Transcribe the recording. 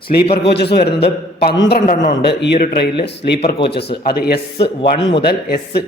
Sleeper coaches വരുന്നത് 12 എണ്ണം ഉണ്ട് ഈ ഒരു ട്രെയിനിൽ സ്ലീപ്പർ കോച്ചസ്. അത് S1 മുതൽ S